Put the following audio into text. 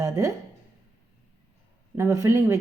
நம்ம ஃபில்லிங்.